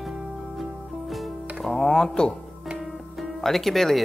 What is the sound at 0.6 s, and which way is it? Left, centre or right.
Music, centre.